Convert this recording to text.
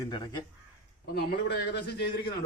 ഇതിന്റെ ഇടയ്ക്ക്. അപ്പം നമ്മളിവിടെ ഏകദേശം ചെയ്തിരിക്കുന്നുണ്ട്.